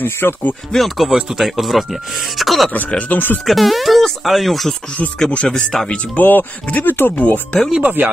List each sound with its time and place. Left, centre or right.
0.0 s speech: left
0.7 s speech: centre
3.1 s speech: left
3.4 s speech: centre
5.5 s speech: centre
6.1 s speech: left
7.1 s speech: left
7.8 s speech: right